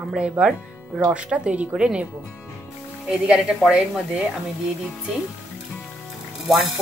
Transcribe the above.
আমরা এবার রসটা তৈরি করে নেব। এইদিকে আরেকটা কড়াইয়ের মধ্যে আমি দিয়ে দিচ্ছি 1/4।